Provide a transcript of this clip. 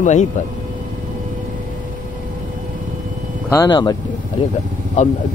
वहीं पर खाना मत। अरे अब।